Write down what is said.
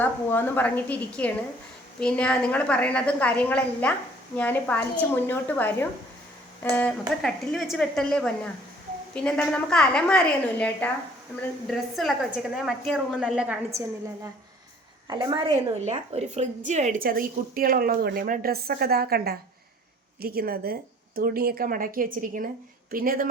പോവാന്നും പറഞ്ഞിട്ടിരിക്കുകയാണ്. പിന്നെ നിങ്ങൾ പറയണതും കാര്യങ്ങളെല്ലാം ഞാൻ പാലിച്ച് മുന്നോട്ട് വരും. നമുക്ക് കട്ടിൽ വെച്ച് വെട്ടല്ലേ പൊന്നാ. പിന്നെന്താണ്, നമുക്ക് അലമാരയൊന്നുമില്ല കേട്ടാ. നമ്മൾ ഡ്രസ്സുകളൊക്കെ വെച്ചേക്കുന്നത് മറ്റേ റൂം നല്ല കാണിച്ചു തന്നില്ലല്ലേ. അലമാരയൊന്നുമില്ല. ഒരു ഫ്രിഡ്ജ് മേടിച്ചത് ഈ കുട്ടികളുള്ളത് കൊണ്ട് നമ്മൾ ഡ്രസ്സൊക്കെ ഇതാ കണ്ട ഇരിക്കുന്നത്, തുണിയൊക്കെ മടക്കി വെച്ചിരിക്കണ്. പിന്നെ ഇത്.